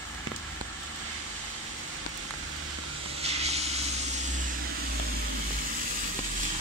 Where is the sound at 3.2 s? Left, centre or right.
Centre.